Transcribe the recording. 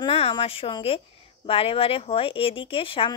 আমার সঙ্গে বারে বারে হয়। এদিকে সামনে।